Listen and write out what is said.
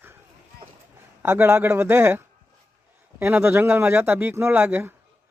આગળ આગળ વધે છે. એના તો જંગલમાં જતા બીક ન લાગે.